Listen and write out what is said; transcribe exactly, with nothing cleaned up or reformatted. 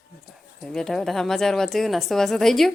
બેઠા બેઠા સમાચાર વાંચ્યું, નાસ્તો વાસ્તો થઈ ગયું.